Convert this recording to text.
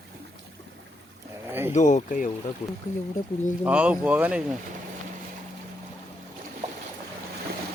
ഇതൊക്കെ എവിടെ കുടുങ്ങി? ആ, പോകാനായിരുന്നു.